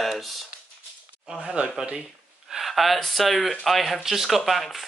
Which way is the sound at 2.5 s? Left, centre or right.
Centre.